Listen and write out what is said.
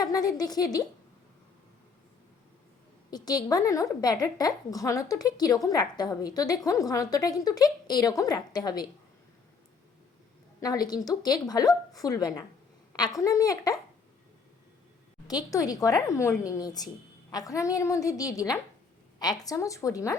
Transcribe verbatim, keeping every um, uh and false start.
আপনাদের দেখিয়ে দিই এই কেক বানানোর ব্যাটারটার ঘনত্ব ঠিক কীরকম রাখতে হবে। তো দেখুন, ঘনত্বটা কিন্তু ঠিক এইরকম রাখতে হবে, নাহলে কিন্তু কেক ভালো ফুলবে না। এখন আমি একটা কেক তৈরি করার মোল্ড নিয়ে নিয়েছি। এখন আমি এর মধ্যে দিয়ে দিলাম এক চামচ পরিমাণ।